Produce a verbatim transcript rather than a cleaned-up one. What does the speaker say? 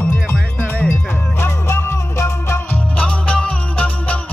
ಏ ಮಹೇಶ್.